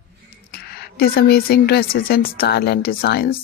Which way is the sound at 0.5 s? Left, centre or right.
Left.